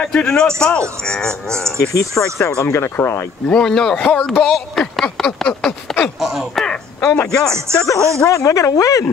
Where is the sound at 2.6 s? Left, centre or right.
Left.